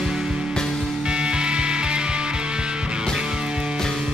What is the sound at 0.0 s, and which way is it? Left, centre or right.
Music, centre.